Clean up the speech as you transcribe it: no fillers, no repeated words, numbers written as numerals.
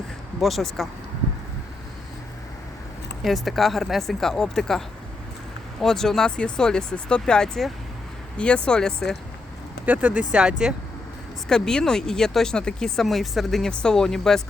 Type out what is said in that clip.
Бошовська. І ось така гарнесенька оптика. Отже, у нас є соліси 105, є соліси 50 з кабіною і є точно такий самий всередині в салоні без.